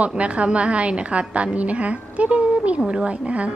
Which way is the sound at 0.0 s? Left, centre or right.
Right.